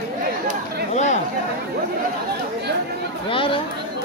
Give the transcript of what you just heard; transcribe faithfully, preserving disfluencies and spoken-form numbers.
ಯಾರು?